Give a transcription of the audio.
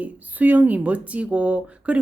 수영이 멋지고 그리고.